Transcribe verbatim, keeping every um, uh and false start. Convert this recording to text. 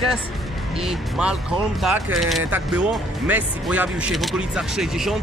I Malcolm, tak, e, tak było. Messi pojawił się w okolicach sześćdziesiątych.